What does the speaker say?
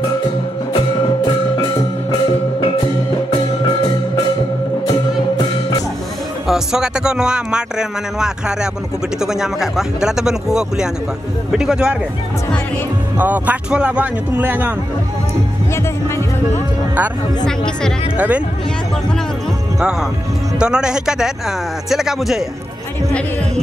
ᱥᱳ ᱜᱟᱛᱮ ᱠᱚ, ᱱᱚᱣᱟ ᱢᱟᱴᱷ ᱨᱮ, ᱢᱟᱱᱮ ᱱᱚᱣᱟ ᱟᱠᱷᱲᱟ ᱨᱮ ᱟᱵᱚ ᱱᱩᱠᱩ ᱵᱤᱴᱤ ᱛᱟᱠᱚ ᱧᱟᱢ ᱟᱠᱟᱫ ᱠᱚᱣᱟ᱾ ᱫᱮᱞᱟ ᱛᱚᱵᱮ ᱱᱩᱠᱩ ᱠᱚ ᱠᱩᱞᱤ ᱟᱸᱡᱚᱢ ᱠᱚᱣᱟ᱾ ᱵᱤᱴᱤ ᱠᱚ ᱡᱚᱦᱟᱨ ᱜᱮ᱾ ᱡᱚᱦᱟᱨ ᱜᱮ᱾ First of all ᱟᱵᱚᱣᱟᱜ ᱧᱩᱛᱩᱢ ᱞᱟᱹᱭ ᱟᱸᱡᱚᱢ ᱯᱮ᱾ ᱤᱧᱟᱹᱜ ᱫᱚ ᱦᱤᱢᱟᱱᱤ ᱢᱩᱨᱢᱩ᱾ ᱟᱨ? ᱥᱟᱝᱠᱤ ᱥᱚᱨᱮᱱ᱾ ᱟᱹᱵᱤᱱ? ᱤᱧᱟᱹᱜ ᱠᱚᱞᱯᱚᱱᱟ ᱢᱩᱨᱢᱩ᱾ ᱦᱚᱸ, ᱦᱚᱸ᱾ ᱛᱚ ᱱᱚᱰᱮ ᱦᱮᱡ ᱠᱟᱛᱮᱫ ᱪᱮᱫ ᱞᱮᱠᱟ ᱵᱩᱡᱷᱟᱹᱣᱮᱫᱼᱟ? ᱟᱹᱰᱤ ᱵᱷᱟᱹᱜᱤ᱾